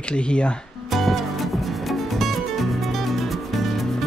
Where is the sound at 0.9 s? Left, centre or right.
Centre.